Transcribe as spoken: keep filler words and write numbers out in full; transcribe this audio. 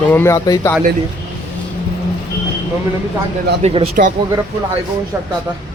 Mummy आता इथं आलेली. मम्मीला मी सांगितलेलं, आता इकडे स्टॉक वगैरे फुल आहे, बघू शकता आता.